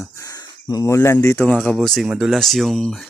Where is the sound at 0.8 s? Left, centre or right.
Left.